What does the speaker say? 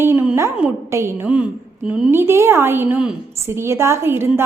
முட்டையினும், நுண்ணிதே ஆயினும் சிறியதாக.